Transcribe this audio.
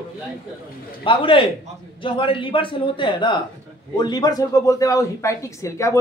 बाबू रे, जो हमारे लीवर सेल होते हैं ना, वो लीवर सेल को बोलते हैं बाबू हिपैटिक सेल। क्या बोलते?